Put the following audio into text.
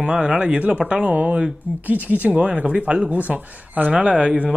அதனால் எதில் பட்டாலும் கீச்சு கீச்சுங்கும், எனக்கு அப்படியே பல்லு கூசும். அதனால் இது.